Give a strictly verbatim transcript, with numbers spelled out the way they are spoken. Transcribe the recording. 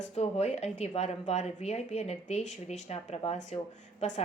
રસ્તો હોય અહીંથી વારંવાર વીઆઈપી અને દેશ વિદેશના પ્રવાસીઓ પસાર.